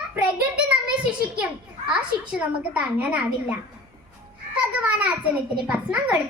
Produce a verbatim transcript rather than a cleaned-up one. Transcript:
പ്രകൃതി നമ്മെ ശിക്ഷിക്കും. ആ ശിക്ഷ നമുക്ക് താങ്ങാനാവില്ല. ഭഗവാൻ അച്ഛൻ ഇത്തിരി ഭസ്മം കൊടുത്തു.